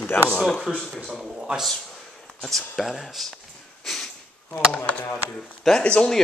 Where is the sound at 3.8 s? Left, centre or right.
Centre.